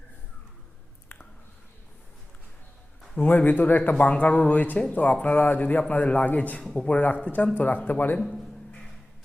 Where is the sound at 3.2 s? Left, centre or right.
Left.